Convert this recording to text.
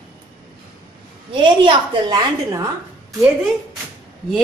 Area of the லேண்டுனா எது?